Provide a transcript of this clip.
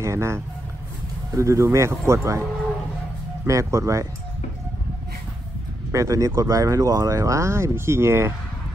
แห่นาค ดูแม่เขากดไว้ แม่กดไว้ แม่ตัวนี้กดไว้ไม่ให้ลูกออกเลยว้ายเป็นขี้แง